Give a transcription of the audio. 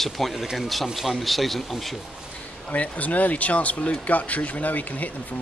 Disappointed again sometime this season, I'm sure. I mean, it was an early chance for Luke Guttridge. We know he can hit them from